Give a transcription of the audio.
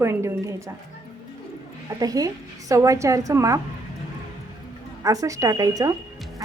Point देऊन घ्यायचा. आता हे 4.25चं माप असंच टाकायचं.